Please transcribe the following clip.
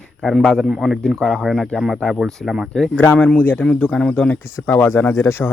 কারণ বাজার অনেকদিন করা হয় নাকি, আম্মা তা বলছিল আমাকে। গ্রামের মুদি আইটেমের দোকানের মধ্যে অনেক কিছু পাওয়া যায় না, যেটা শহর।